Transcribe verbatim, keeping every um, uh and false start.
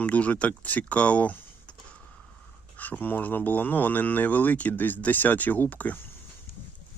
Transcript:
Дуже так цікаво, щоб можна було. Ну, вони невеликі, десь десяті губки.